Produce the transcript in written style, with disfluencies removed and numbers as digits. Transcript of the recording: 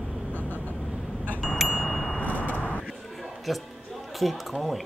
Just keep going.